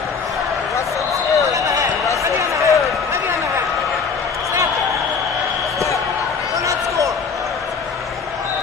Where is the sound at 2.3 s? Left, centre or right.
Right.